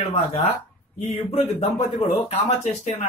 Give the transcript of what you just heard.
ಹೇಳುವಾಗ ಈ ಇಬ್ರು ದಂಪತಿಗಳು ಕಾಮಚೇಷ್ಟೆಯನ್ನ.